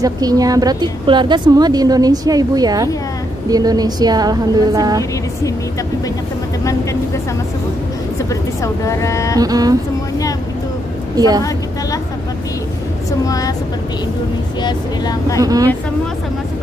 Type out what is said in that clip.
Rezekinya. Berarti keluarga semua di Indonesia, Ibu ya? Iya. Di Indonesia, alhamdulillah. Sendiri di sini, tapi banyak teman-teman kan juga sama seperti saudara. Semuanya gitu. Sama kita lah, seperti semua, seperti Indonesia, Sri Lanka, India, semua sama.